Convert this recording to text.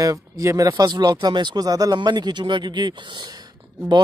ये मेरा first vlog था, मैं इसको ज़्यादा लंबा नहीं खींचूंगा क्योंकि बहुत।